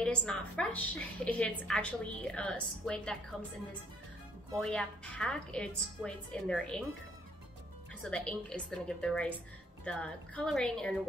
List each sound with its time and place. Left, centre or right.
0.0 s a woman's voice: centre
4.5 s a woman's voice: centre
8.0 s a woman's voice: centre